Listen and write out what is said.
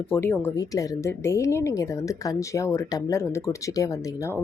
பொடி உங்கள் வீட்டில் இருந்து டெய்லியும் நீங்கள் இதை வந்து கஞ்சியாக ஒரு டம்ளர் வந்து குடிச்சிட்டே வந்தீங்கன்னா.